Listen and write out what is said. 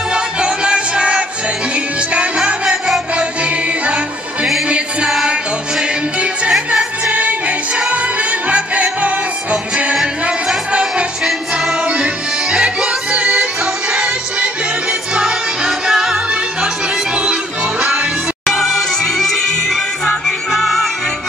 To nasza pszeniczka nawet obrodziła. Wieniec na dożynki przekaz przyniesiony, Matkę Boską dzielną został poświęcony. Te głosy, co żeśmy wieniec poskładały, tośmy z Wolańską poświęciły za tych matek.